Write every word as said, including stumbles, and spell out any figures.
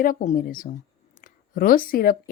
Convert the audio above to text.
Syrup ઉમેરીશું. Rose syrup.